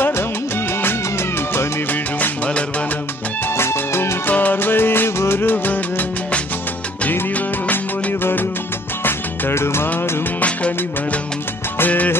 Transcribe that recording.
பனி விழும் மலர்வனம், உன் பார்வை ஒருவரம், இனிவரும் முனிவரும் தடுமாறும் கனிமரம்.